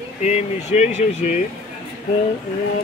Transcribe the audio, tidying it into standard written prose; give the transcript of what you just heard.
MG e GG com uma